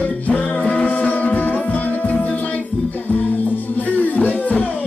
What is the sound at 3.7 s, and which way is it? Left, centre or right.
Music, left.